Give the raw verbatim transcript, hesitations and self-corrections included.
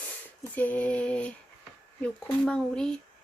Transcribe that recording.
이제 요 콧망울이.